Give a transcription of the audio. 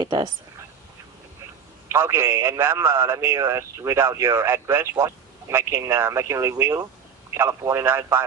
This. Okay, and ma'am, let me read out your address. What? McKinleyville, California.